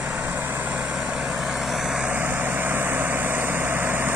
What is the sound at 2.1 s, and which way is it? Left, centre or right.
Vehicle, right.